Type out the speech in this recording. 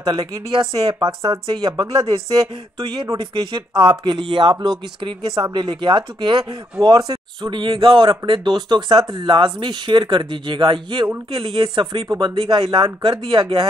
ताल्लुक इंडिया से है, पाकिस्तान से या बांग्लादेश से, तो ये नोटिफिकेशन आपके लिए आप लोगों की स्क्रीन के सामने लेके आ चुके हैं। वो और से सुनिएगा और अपने दोस्तों के साथ लाजमी शेयर कर दीजिएगा। ये उनके लिए सफरी पाबंदी का ऐलान कर दिया गया।